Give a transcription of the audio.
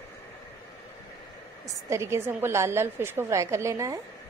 इस तरीके से हमको लाल लाल फिश को फ्राई कर लेना है।